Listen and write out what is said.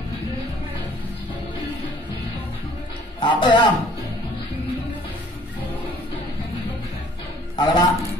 好，2号，好了吗？